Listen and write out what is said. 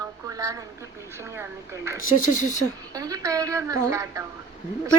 നോക്കൂലെന്ന് എനിക്ക് ഭീഷണി തന്നിട്ടുണ്ട്. ശ്ശോ, ശ്ശോ, ശ്ശോ, ശ്ശോ. എനിക്ക് പേടിയൊന്നുമില്ല കേട്ടോ.